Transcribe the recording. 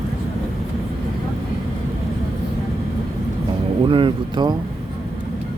오늘부터.